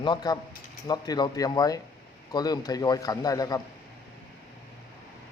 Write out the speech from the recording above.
น็อตครับน็อตที่เราเตรียมไว้ก็เริ่มทยอยขันได้แล้วครับ